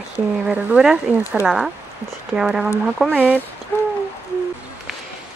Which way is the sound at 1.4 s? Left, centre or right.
Centre.